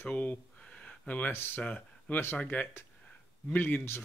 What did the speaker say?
all, unless I get millions of